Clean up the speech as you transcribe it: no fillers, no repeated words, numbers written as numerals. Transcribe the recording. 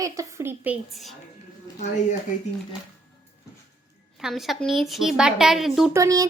এটা ফ্রি পেয়েছি। আর এই দেখো, এই তিনটে। থামস আপ নিয়েছি, বাটার দুটো নিয়ে।